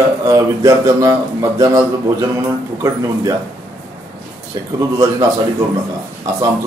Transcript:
विद्यार्थ्यांना मध्यान्हाचं भोजन म्हणून फुकट नेऊन द्या, शक्यतो दुधाची नासाडी करू नका, असं आमचं.